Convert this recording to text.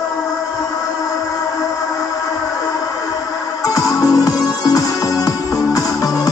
(no speech)